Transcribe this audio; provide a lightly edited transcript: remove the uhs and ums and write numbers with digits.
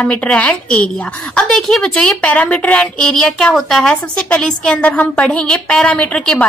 Parameter and area. अब देखिए बच्चों, ये parameter and area क्या होता है। सबसे पहले इसके अंदर हम पढ़ेंगे पैरामीटर के बारे।